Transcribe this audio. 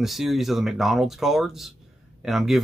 The series of the McDonald's cards, and I'm giving